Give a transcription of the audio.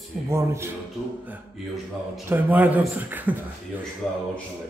U bolnici. Pirotu i još dva očna To je moja doktorka. Da, i još dva očna.